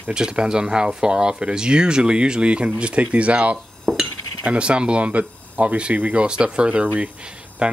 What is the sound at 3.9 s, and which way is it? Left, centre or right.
Cutlery, centre.